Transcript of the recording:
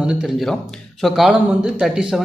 வந்து தெரிஞ்சிடும். ஸோ காலம் வந்து 37.